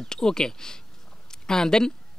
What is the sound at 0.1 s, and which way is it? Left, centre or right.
Speech, left.